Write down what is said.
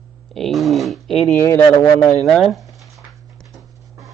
88 out of 199.